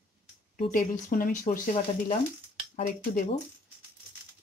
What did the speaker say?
2 table spoon আমি সর্ষে বাটা দিলাম, আর একটু দেব।